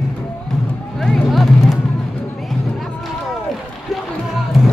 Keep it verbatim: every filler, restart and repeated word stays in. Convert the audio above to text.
Hurry up.